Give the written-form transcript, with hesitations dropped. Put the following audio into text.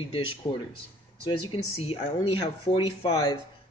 Dish quarters. So as you can see, I only have 45.